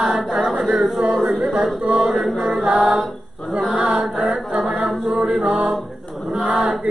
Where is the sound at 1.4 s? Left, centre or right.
Right.